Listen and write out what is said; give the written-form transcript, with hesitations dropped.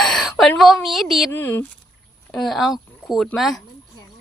มันบ่มีดิน เออ เอาขูดมา มันแข็ง